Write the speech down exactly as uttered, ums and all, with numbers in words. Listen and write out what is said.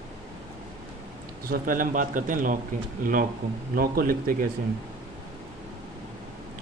तो सबसे पहले हम बात करते हैं लॉग के, लॉग को लॉग को लिखते कैसे हैं।